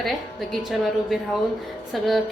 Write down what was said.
आहे. तर किचनवर उभी राहून सगळं.